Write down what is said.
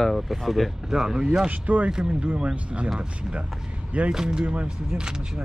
Вот отсюда. Да, но я что рекомендую моим студентам всегда? Я рекомендую моим студентам начинать.